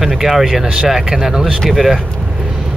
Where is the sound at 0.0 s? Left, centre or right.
Centre.